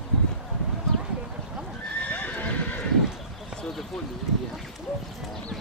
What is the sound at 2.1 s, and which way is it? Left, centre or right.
Horse, left.